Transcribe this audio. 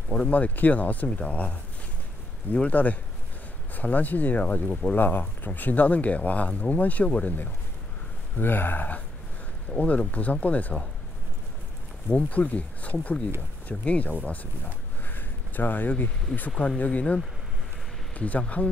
오랜만에 기어 나왔습니다. 2월달에 산란 시즌이라 가지고 몰라 좀 쉰다는 게 와 너무 많이 쉬어버렸네요. 으아, 오늘은 부산권에서 몸풀기, 손풀기 겸 전갱이 잡으러 왔습니다. 자, 여기 익숙한 여기는 기장.